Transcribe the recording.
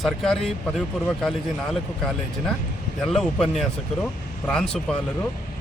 ಸರ್ಕಾರಿ ಪದವಿ ಪೂರ್ವ ಕಾಲೇಜಿನ 4 ಕಾಲೇಜಿನ ಎಲ್ಲ ಉಪನ್ಯಾಸಕರು, ಪ್ರಾಂಶುಪಾಲರು.